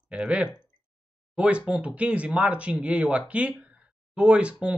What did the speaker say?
Quer ver? 2.15, martingale aqui. 2.